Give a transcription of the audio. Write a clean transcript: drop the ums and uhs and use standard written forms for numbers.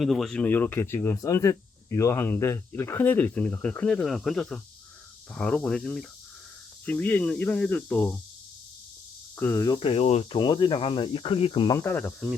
여기도 보시면 이렇게 지금 선셋 유어항인데 이렇게 큰 애들 있습니다. 그냥 큰 애들 그냥 건져서 바로 보내줍니다. 지금 위에 있는 이런 애들도 그 옆에 요 종어들이랑 하면 이 크기 금방 따라잡습니다.